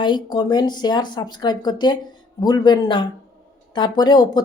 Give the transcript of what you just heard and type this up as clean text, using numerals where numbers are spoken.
Like, comment, share, subscribe করতে ভুলবেন না। তারপরে ওপর।